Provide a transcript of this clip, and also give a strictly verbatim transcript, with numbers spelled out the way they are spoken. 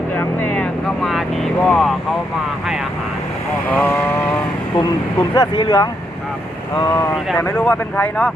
เหลืองเนี่ยเข้ามาทีก็เขามาให้อาหารแล้วก็ เออกลุ่มกลุ่มเสื้อสีเหลือง ครับ เออแต่ไม่รู้ว่าเป็นใครเนาะ